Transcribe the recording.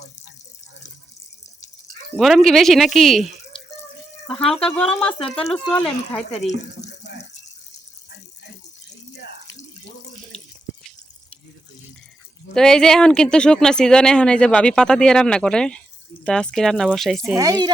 গরম কি বেশি নাকি? হালকা গরম আছে, তাহলে চলে, আমি খাইতারি। তো এই যে এখন কিন্তু শুকনা সিজন, এখন এই যে ভাবি পাতা দিয়ে রান্না করে, তো আজকে রান্না বসাইছে।